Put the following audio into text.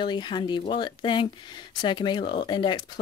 Really handy wallet thing, so I can make a little index.